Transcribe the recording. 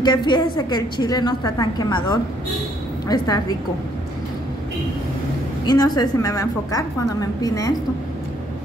Que fíjese que el chile no está tan quemador, está rico. Y no sé si me va a enfocar cuando me empine esto.